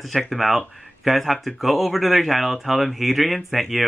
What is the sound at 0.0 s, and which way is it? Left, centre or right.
Speech, centre.